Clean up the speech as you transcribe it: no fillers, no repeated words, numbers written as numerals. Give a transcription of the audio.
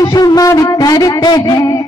शुमार करते हैं।